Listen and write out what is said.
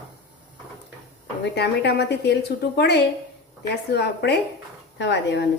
હવે ટામેટામાંથી તેલ છૂટું પડે ત્યાં સુધી આપણે થવા દેવાનું.